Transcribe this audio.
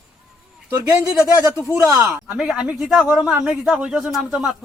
তোর গেঞ্জিটা দেয়া যা তুই পুরা। আমি কিতা করম, আপনি কিতা কইতাছেন, আমি তো মাত।